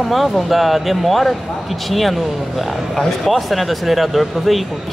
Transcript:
Reclamavam da demora que tinha a resposta, né, do acelerador para o veículo.